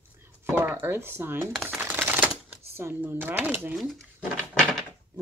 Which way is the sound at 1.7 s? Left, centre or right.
Right.